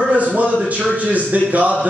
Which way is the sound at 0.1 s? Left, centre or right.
Right.